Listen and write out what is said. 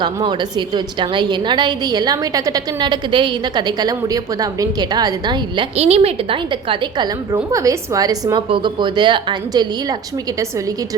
அம்மாவோட சேர்த்து வச்சுட்டாங்க. என்னடா இது எல்லாமே டக்கு டக்குன்னு நடக்குதே, இந்த கதைக்களம் முடிய போதா அப்படின்னு கேட்டால் அதுதான் இல்லை, இனிமேட்டு தான் இந்த கதைக்களம் ரொம்பவே சுவாரஸ்யமாக போக போகுது. அஞ்சலி லக்ஷ்மி கிட்ட சொல்லிக்கிட்டு.